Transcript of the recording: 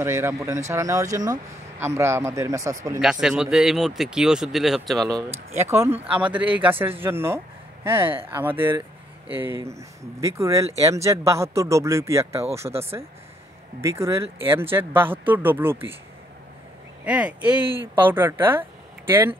এই রামবুটানের চারা নেওয়ার জন্য আমরা আমাদের মেসার্স পলি গাছের মধ্যে এই মুহূর্তে কি ওষুধ দিলে সবচেয়ে ভালো হবে? এখন আমাদের এই গাছের জন্য, হ্যাঁ, আমাদের এই বিকুরেল MZ 72 WP একটা ওষুধ আছে, বিকুরেল MZ 72 WP। হ্যাঁ, এই পাউডারটা 10